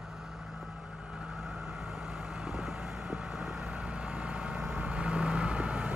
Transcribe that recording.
(no speech)